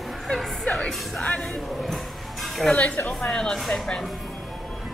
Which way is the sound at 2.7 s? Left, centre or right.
Left.